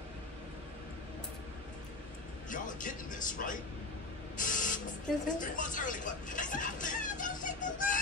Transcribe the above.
Y'all are getting this, right? Excuse me. 3 months early, but it's happening.